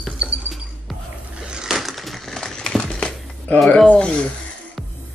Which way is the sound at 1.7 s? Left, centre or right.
Centre.